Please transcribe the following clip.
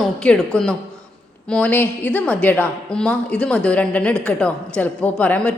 നോക്കിയെടുക്കുന്നു. മോനെ ഇത് മതിയടാ, ഉമ്മ ഇത് മതിയോ, രണ്ടെണ്ണം എടുക്കട്ടോ, ചിലപ്പോൾ പറയാൻ പറ്റും.